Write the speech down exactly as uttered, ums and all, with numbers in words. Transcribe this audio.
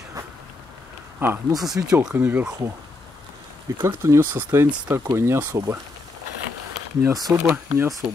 А, ну со светелкой наверху. И как-то у нее состояние такое, не особо. Не особо, не особо.